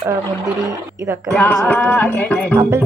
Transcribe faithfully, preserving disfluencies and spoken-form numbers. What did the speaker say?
മുന്തിരി ഇതൊക്കെ നമ്മൾ ചേർത്ത് കൊടുക്കുക. അപ്പം.